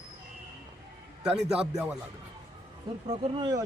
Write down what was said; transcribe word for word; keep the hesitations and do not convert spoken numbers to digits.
त्यांनी जाब द्यावा लागणार. सर, प्रकरण.